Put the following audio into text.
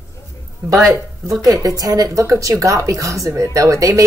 But look at the 10, look what you got because of it, though. They may